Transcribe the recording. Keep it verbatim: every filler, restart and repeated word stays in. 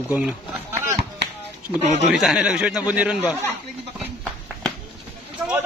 Gong na. Magpunita na lang short na puniron ba?